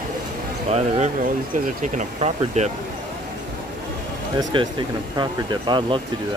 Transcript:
By the river, all these guys are taking a proper dip. This guy's taking a proper dip. I'd love to do that.